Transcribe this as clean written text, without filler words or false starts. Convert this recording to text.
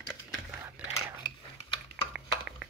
E falar pra ela.